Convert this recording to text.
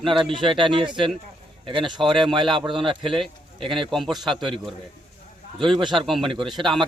আপনারা বিষয়টা নিয়ে এসছেন, এখানে শহরে ময়লা আবর্জনা ফেলে এখানে কম্পোস্ট সার তৈরি করবে, জৈব সার কোম্পানি করে, সেটা আমাকে।